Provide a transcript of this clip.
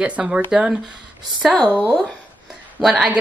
Get some work done. So when I get